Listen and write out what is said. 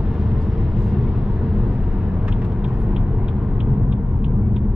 (no speech)